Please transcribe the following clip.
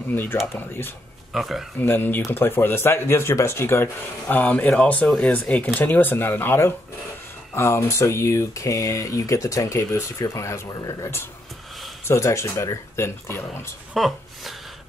And you drop one of these. Okay. And then you can play 4 of this. That's your best G card. It also is a continuous and not an auto. So you get the 10k boost if your opponent has more rear guards. So it's actually better than the other ones. Huh.